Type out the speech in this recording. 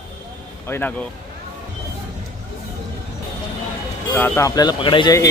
होय ना गो? तर आता आपल्याला पकडायचे आहे.